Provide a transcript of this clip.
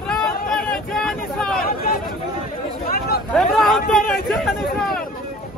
इमरान तेरे।